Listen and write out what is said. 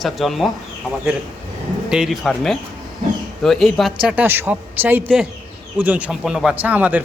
বাচ্চার জন্ম আমাদের ডেইরি ফার্মে। তো এই বাচ্চাটা সবচাইতে ওজন সম্পন্ন বাচ্চা আমাদের।